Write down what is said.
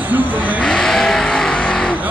Snoep eromheen.